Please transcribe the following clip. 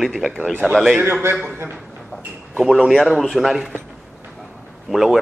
Política, hay que revisar la ley. CROP, por ejemplo. Como la Unidad Revolucionaria, como la UR.